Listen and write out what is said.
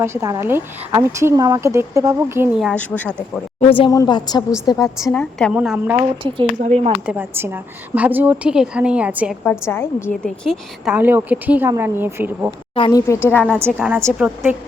পাশে দাঁড়ালেই আমি ঠিক মামাকে দেখতে পাবো, গিয়ে নিয়ে আসবো সাথে করে। ও যেমন বাচ্চা বুঝতে পারছে না, তেমন আমরাও ঠিক এইভাবেই মানতে পারছি না। ভাবছি ও ঠিক এখানেই আছে, একবার যাই গিয়ে দেখি, তাহলে ওকে ঠিক আমরা নিয়ে ফিরবো। রানী পেটের আনাচে কানাচে প্রত্যেক।